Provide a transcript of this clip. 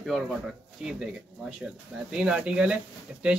Pure cotton चीज़ देखे माशाअल्लाह बेहतरीन आर्टिकल है। स्टेच।